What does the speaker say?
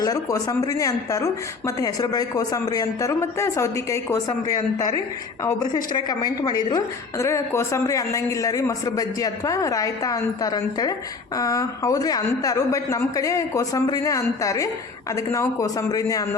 ಎಲ್ಲರೂ ಕೋಸಂಬ್ರಿನೇ ಅಂತಾರೆ, ಮತ್ತು ಹೆಸರು ಬೇಳೆ ಕೋಸಂಬರಿ ಅಂತಾರೆ, ಮತ್ತು ಸೌತೆಕಾಯಿ ಕೋಸಂಬರಿ ಅಂತಾರೆ. ಒಬ್ರು ಸಿಸ್ಟ್ರೆ ಕಮೆಂಟ್ ಮಾಡಿದರು, ಅಂದ್ರೆ ಕೋಸಂಬರಿ ಅನ್ನಂಗಿಲ್ಲ ರೀ, ಮೊಸರು ಬಜ್ಜಿ ಅಥವಾ ರಾಯ್ತ ಅಂತಾರಂತೇಳಿ. ಹೌದ್ರಿ ಅಂತಾರೆ, ಬಟ್ ನಮ್ಮ ಕಡೆ ಕೋಸಂಬ್ರಿನೇ ಅಂತಾರೆ, ಅದಕ್ಕೆ ನಾವು ಕೋಸಂಬ್ರಿನೇ ಅನ್ನೋದು.